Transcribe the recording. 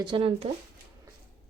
त्याच्यानंतर.